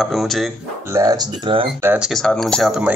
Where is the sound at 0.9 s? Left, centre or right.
Right.